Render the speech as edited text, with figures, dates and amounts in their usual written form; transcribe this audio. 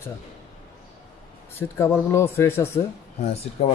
আচ্ছা, seat কাভারগুলো fresh আছে। হ্যাঁ, সিট কভার।